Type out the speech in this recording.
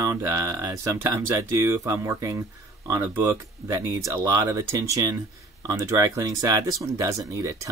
Sometimes I do if I'm working on a book that needs a lot of attention on the dry cleaning side. This one doesn't need a ton.